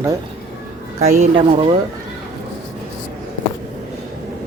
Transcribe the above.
കൈയിന്റെ മുറിവ്.